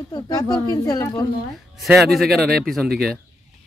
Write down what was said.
কাতল কিনছিল। সেয়া দিছে কেন রে পিছন দিকে?